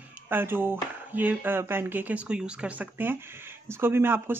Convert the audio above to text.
जो ये पैनकेक है इसको यूज़ कर सकते हैं। इसको भी मैं आपको।